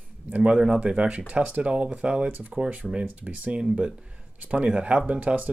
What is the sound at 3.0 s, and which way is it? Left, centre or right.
Speech, right.